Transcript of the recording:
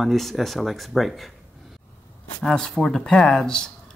On this SLX brake. As for the pads,